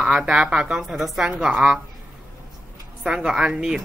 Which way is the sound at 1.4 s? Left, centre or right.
Centre.